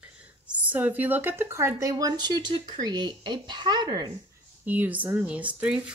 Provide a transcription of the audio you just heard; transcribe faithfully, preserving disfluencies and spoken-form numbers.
So if you look at the card, they want you to create a pattern using these three.